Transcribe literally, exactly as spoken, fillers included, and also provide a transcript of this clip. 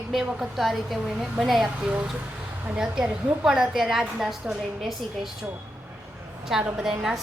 બે વખત તો આ રીતે હું એને બનાવી આપતી હોઉં છું. અને અત્યારે હું પણ અત્યારે આ જ નાસ્તો લઈને બેસી ગઈશ. જો, ચાલો બધા નાસ્તો.